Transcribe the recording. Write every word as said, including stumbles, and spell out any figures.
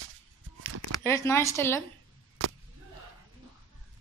Rätt nice ställe.